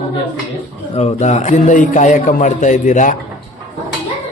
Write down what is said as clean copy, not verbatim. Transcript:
ಹೌದಾ? ಇದರಿಂದ ಈ ಕಾಯಕ ಮಾಡ್ತಾ ಇದ್ದೀರಾ?